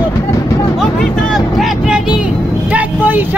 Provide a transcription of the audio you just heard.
Officer, get ready, take position.